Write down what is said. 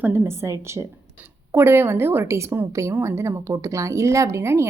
வந்து மிஸ் ஆயிடுச்சு. கூடவே வந்து ஒரு டீஸ்பூன் உப்பையும் வந்து நம்ம போட்டுக்கலாம். இல்லை அப்படின்னா நீங்கள்